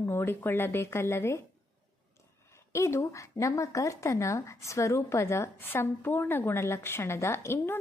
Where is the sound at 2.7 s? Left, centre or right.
Left.